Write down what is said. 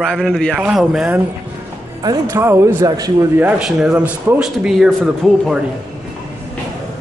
Driving into the Tahoe, man. I think Tahoe is actually where the action is. I'm supposed to be here for the pool party.